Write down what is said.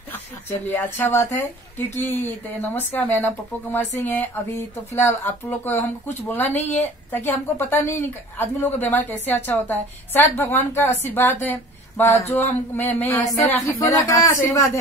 चलिए, अच्छा बात है, क्योंकि नमस्कार, मेरा नाम पप्पू कुमार सिंह है। अभी तो फिलहाल आप लोग को हमको कुछ बोलना नहीं है, ताकि हमको पता नहीं आदमी लोगों का बीमार कैसे अच्छा होता है। शायद भगवान का आशीर्वाद है। जो हम मैं मेरा का आशीर्वाद।